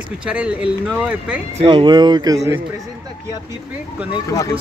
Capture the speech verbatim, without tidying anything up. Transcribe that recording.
Escuchar el, el nuevo E P. Sí. A huevo que sí. Les presento aquí a Pipe, con él compuso.